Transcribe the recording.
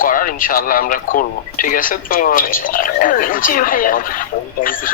করার ইনশাআল্লাহ আমরা করব, ঠিক আছে? তো জি ভাইয়া।